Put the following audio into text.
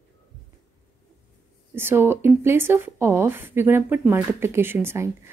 So in place of off, we're going to put multiplication sign.